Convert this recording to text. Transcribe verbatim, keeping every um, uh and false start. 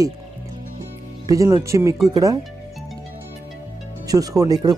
Design వచ్చి మీకు ఇక్కడ చూసుకోండి. ఇక్కడ.